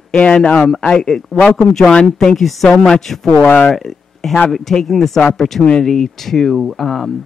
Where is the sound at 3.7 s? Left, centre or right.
Centre.